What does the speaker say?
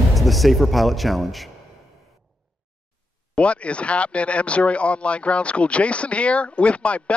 To the SAFR Pilot Challenge. What is happening, M0A Online Ground School? Jason here with my